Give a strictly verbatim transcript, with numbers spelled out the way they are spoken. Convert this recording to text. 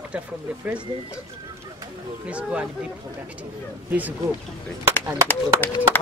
From the president, please go and be productive. Please go and be productive.